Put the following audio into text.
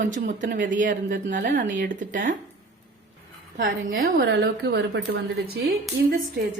கொஞ்சம் முத்தின விதையாக இருந்ததுனால நான் எடுத்துட்டேன். பாருங்க, ஓரளவுக்கு வறுபட்டு வந்துடுச்சு. இந்த ஸ்டேஜ்.